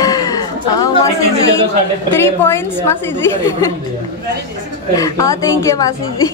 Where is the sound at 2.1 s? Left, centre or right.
Centre.